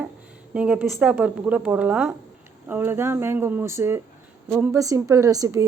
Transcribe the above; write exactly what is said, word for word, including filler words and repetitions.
நீங்கள் பிஸ்தா பருப்பு கூட போடலாம். அவ்வளோதான் மேங்கோ மூஸு. ரொம்ப சிம்பிள் ரெசிபி.